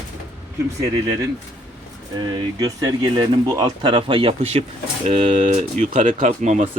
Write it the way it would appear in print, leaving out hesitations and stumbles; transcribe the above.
Tüm serilerin göstergelerinin bu alt tarafa yapışıp yukarı kalkmaması.